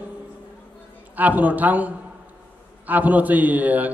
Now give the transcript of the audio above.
आफ्नो ठाउँ, आफ्नो चाहिँ।